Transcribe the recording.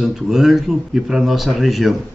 Santo Ângelo e para a nossa região.